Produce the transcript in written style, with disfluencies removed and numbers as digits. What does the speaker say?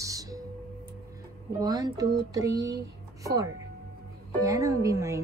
1, 2, 3, 4. Yan ang B minor.